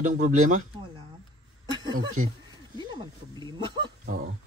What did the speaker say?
Anong problema? Wala. Okay. Hindi naman problema. Oo.